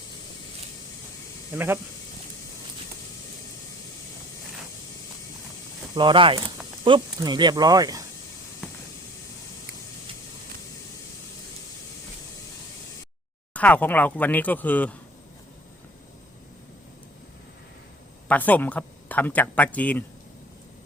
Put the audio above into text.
เห็นไหมครับ รอได้ปุ๊บนี่เรียบร้อย ข้าวของเราวันนี้ก็คือ ปลาส้มครับทำจากปลาจีน